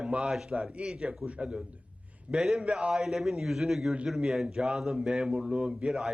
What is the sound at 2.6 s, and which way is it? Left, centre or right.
Speech, centre.